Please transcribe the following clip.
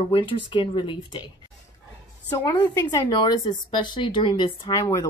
Winter Skin Relief Day. So one of the things I noticed, especially during this time where the